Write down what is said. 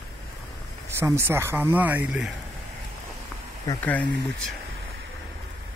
Самсахана или какая-нибудь.